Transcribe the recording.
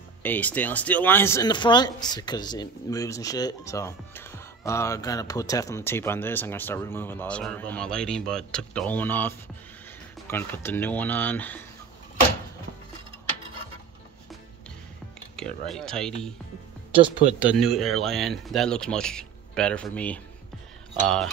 A stainless steel lines in the front because it moves and shit. So I'm gonna put Teflon tape on this. I'm gonna start removing the other one about my lighting, but took the old one off. Gonna put the new one on. Get right tidy. Just put the new airline in. That looks much better for me.